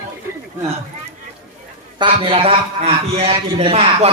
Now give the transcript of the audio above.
ครับนี่แหละครับ ที่แอดกินได้มากกว่า